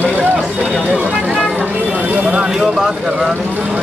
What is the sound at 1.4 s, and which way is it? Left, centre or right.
Music, right.